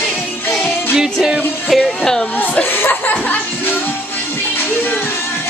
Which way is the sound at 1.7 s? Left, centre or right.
Centre.